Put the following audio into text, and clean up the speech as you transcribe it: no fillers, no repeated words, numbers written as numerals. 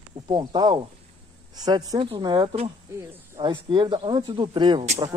O Pontal, 700 metros à esquerda, antes do trevo, para